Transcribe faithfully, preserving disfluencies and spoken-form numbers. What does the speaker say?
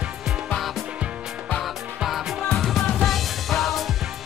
Bop, bop, bop. Come on, come on, let's go.